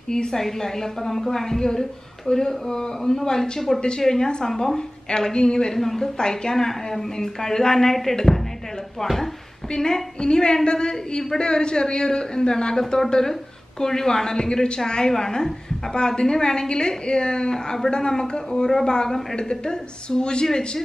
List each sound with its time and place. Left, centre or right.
0.1 s a woman's voice: centre
5.8 s a woman's voice: centre
9.7 s a woman's voice: centre